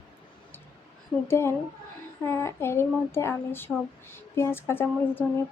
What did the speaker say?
দেন এরই মধ্যে আমি সব পেঁয়াজ, কাঁচামরিচ, ধনিয়া।